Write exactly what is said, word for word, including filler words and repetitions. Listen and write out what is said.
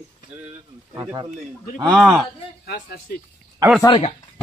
হ্যাঁ, আবার সারেকা।